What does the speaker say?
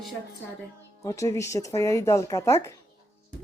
Od Sary. Oczywiście, twoja idolka, tak?